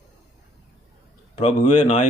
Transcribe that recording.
ప్రభువే నాయకుడు.